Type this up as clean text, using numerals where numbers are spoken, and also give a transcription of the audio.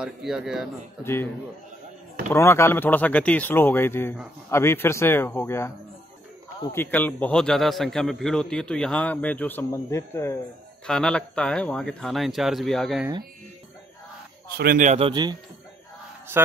किया गया ना जी। कोरोना काल में थोड़ा सा गति स्लो हो गई थी, अभी फिर से हो गया क्योंकि कल बहुत ज़्यादा संख्या में भीड़ होती है। तो यहाँ में जो संबंधित थाना लगता है वहाँ के थाना इंचार्ज भी आ गए हैं, सुरेंद्र यादव जी। सर।